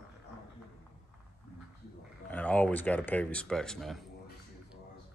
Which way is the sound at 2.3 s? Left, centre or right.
Centre.